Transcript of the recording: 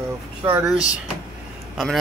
So for starters, I'm gonna